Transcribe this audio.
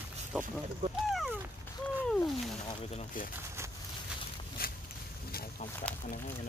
តប អវាទៅនោះទៀត ខំសាក់ខាងនេះហើយ។